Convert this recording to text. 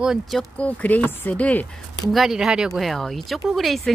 쪼꼬 그레이스를 분갈이를 하려고 해요. 이 쪼꼬 그레이스.